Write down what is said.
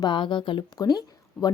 బాగా కలుపుకొని.